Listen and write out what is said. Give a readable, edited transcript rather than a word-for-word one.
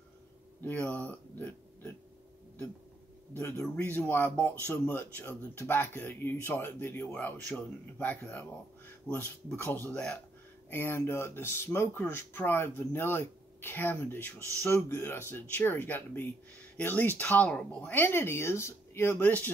The reason why I bought so much of the tobacco, you saw that video where I was showing the tobacco that I bought, was because of that. And the Smoker's Pride Vanilla Cavendish was so good. I said, cherry's got to be at least tolerable. And it is, you know, but it's just